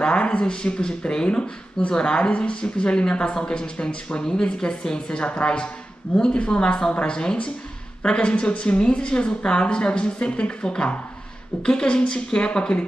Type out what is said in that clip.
Horários e os tipos de treino, os horários e os tipos de alimentação que a gente tem disponíveis e que a ciência já traz muita informação pra gente, para que a gente otimize os resultados, né? O que a gente sempre tem que focar. O que que a gente quer com aquele